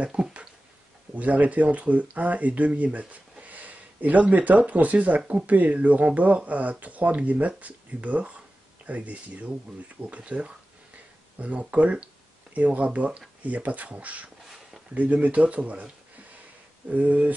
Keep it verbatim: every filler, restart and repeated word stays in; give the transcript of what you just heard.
La coupe. Vous arrêtez entre un et deux millimètres. Et l'autre méthode consiste à couper le rembord à trois millimètres du bord, avec des ciseaux ou au cutter. On en colle et on rabat, il n'y a pas de frange. Les deux méthodes sont valables. Euh,